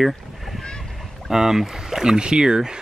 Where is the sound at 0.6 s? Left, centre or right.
Centre.